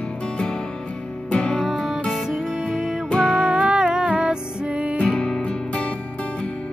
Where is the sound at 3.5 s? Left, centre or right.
Right.